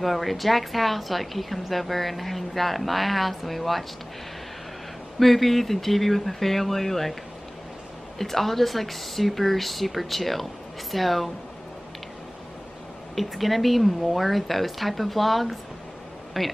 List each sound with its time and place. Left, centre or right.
0.0 s speech: centre
5.2 s speech: centre
8.2 s speech: centre
13.1 s speech: centre